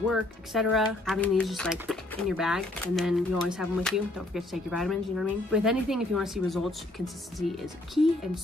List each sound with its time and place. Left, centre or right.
0.1 s speech: centre